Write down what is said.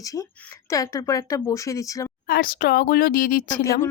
তো একটার পর একটা বসিয়ে দিচ্ছিলাম আর স্ট্রগুলো দিয়ে দিচ্ছিলাম।